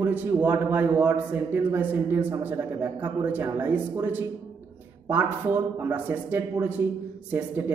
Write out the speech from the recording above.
করেছি, word by word, sentence by sentence আমরা সেটাকে ব্যাখ্যা করেছি, অ্যানালাইজ করেছি। পার্ট 4 আমরা সেস্টেট পড়েছি, সেস্টেটে।